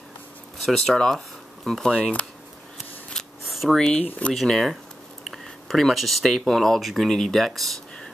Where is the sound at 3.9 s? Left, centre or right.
Left.